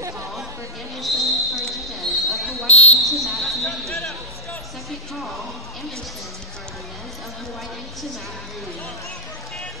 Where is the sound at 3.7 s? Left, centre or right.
Centre.